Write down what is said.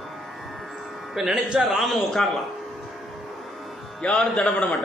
இப்ப நினைச்சா ராமன் உட்காரலாம், யாரும் தடை பண்ண மாட்டார்.